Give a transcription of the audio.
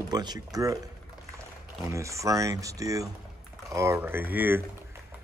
Bunch of grut on this frame still, all right here.